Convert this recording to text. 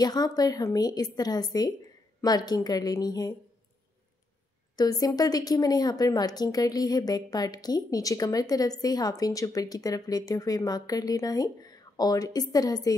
यहाँ पर हमें इस तरह से मार्किंग कर लेनी है। तो सिंपल देखिए मैंने यहाँ पर मार्किंग कर ली है बैक पार्ट की। नीचे कमर तरफ से हाफ इंच ऊपर की तरफ लेते हुए मार्क कर लेना है और इस तरह से।